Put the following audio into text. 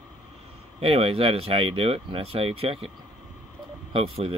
Anyways, that is how you do it, and that's how you check it. Hopefully this